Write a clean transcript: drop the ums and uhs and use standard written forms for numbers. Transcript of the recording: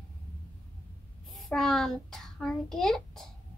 from Target.